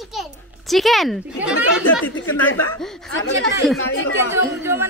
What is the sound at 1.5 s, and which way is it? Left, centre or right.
Speech, left.